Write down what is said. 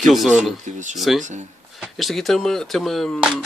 Killzone. Sim. Sim. Este aqui tem uma.